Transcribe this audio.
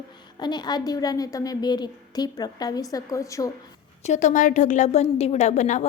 અને આ દીવડાને તમે બે રીતથી પ્રગટાવી શકો છો. જો તમારે ઢગલાબંધ દીવડા બનાવવા.